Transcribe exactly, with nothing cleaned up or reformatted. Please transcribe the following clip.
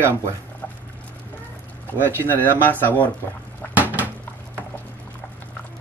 Pues. Cebolla china le da más sabor, pues.